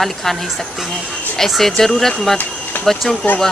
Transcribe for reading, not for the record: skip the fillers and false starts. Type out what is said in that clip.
लिखा नहीं सकते हैं, ऐसे ज़रूरतमंद बच्चों को वह।